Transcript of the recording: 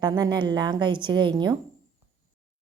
പെട്ടെന്ന് തന്നെ എല്ലാം കഴിച്ച് കഴിഞ്ഞു.